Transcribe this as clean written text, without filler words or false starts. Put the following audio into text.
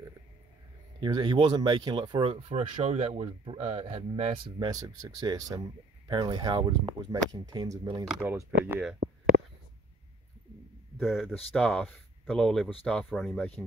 He wasn't making for a show that was had massive, massive success, and apparently Howard was making tens of millions of dollars per year. The staff, the lower level staff, were only making